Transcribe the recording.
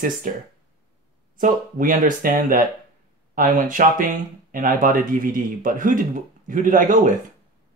Sister. So we understand that I went shopping and I bought a DVD, but who did I go with?